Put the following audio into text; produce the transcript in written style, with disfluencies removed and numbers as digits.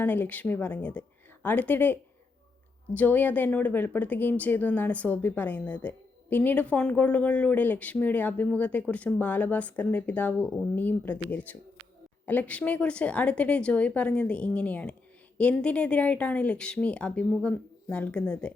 ലക്ഷ്മി പറഞ്ഞത്. അടുത്തിടെ ജോയ് അത് എന്നോട് വെളിപ്പെടുത്തുകയും ചെയ്തു എന്നാണ് സോബി പറയുന്നത്. പിന്നീട് ഫോൺ കോളുകളിലൂടെ ലക്ഷ്മിയുടെ അഭിമുഖത്തെക്കുറിച്ചും ബാലഭാസ്കറിന്റെ പിതാവ് ഉണ്ണിയും പ്രതികരിച്ചു. ലക്ഷ്മിയെക്കുറിച്ച് അടുത്തിടെ ജോയ് പറഞ്ഞത് ഇങ്ങനെയാണ്: എന്തിനെതിരായിട്ടാണ് ലക്ഷ്മി അഭിമുഖം നൽകുന്നത്?